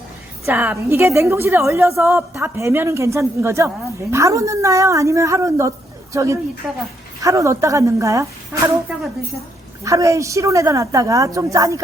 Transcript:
자, 이게 냉동실에 얼려서 다 배면은 괜찮은 거죠? 아, 바로 넣나요? 아니면 하루 넣 저기 하루 있다가 하루 넣었다가 넣은가요? 하루 있다가 드셔. 하루에 실온에다 놨다가 좀 짜니까.